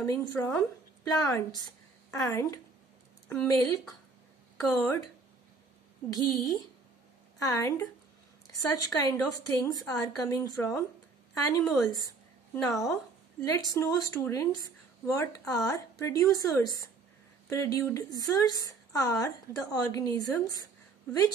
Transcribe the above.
Coming from plants, and milk, curd, ghee and such kind of things are coming from animals. Now let's know, students, what are producers. Producers are the organisms which